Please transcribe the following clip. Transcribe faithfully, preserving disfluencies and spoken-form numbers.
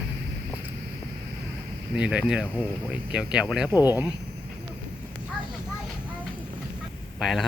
นี่เลยนี่เลยโอ้โหแก้วแก้วไปเลยครับผม ไปแล้วครับ